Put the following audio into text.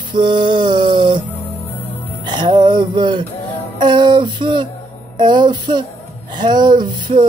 Have F F have.